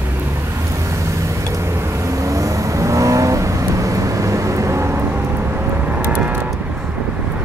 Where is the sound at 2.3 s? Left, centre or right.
Right.